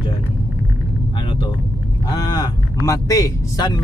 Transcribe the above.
Dyan. Ano to? Ah, Mate, San.